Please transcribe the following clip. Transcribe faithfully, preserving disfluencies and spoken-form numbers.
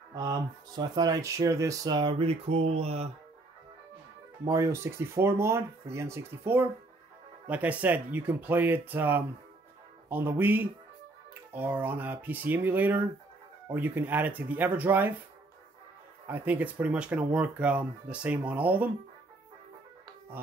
Um, so I thought I'd share this uh, really cool uh, Mario sixty-four mod for the N sixty-four. Like I said, you can play it um, on the Wii or on a P C emulator, or you can add it to the EverDrive. I think it's pretty much gonna work um, the same on all of them.